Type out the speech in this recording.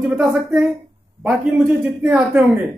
मुझे बता सकते हैं? बाकी मुझे जितने आते होंगे।